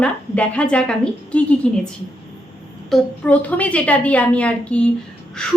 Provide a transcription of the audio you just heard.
না, দেখা যাক আমি কি কি কিনেছি। তো প্রথমে যেটা দিয়ে আমি আর কি।